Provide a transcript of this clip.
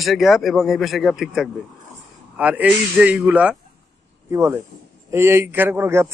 পাশের গ্যাপ এবং এই পাশের গ্যাপ ঠিক থাকবে। আর এই যে ইগুলা কি বলে, এইখানে কোনো গ্যাপ।